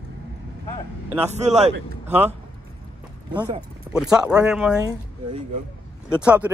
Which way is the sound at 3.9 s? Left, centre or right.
Centre.